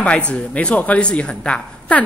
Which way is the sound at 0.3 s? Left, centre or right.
Centre.